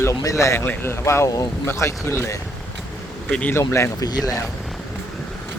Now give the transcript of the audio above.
ลมไม่แรงเลยว่าวไม่ค่อยขึ้นเลย ปีนี้ลมแรงกว่าปีที่แล้ว